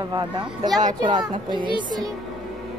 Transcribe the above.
Да? Давай аккуратно повесим.